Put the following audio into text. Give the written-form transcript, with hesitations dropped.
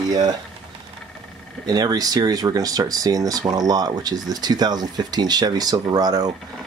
In every series we're going to start seeing this one a lot, which is the 2015 Chevy Silverado.